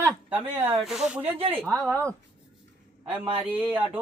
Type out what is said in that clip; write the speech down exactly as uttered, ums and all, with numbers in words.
તમે અ, ટેકો પૂછે ને ચડી. હા હા. અરે મારી અઢો.